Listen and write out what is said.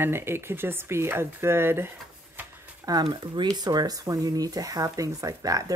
And it could just be a good resource when you need to have things like that.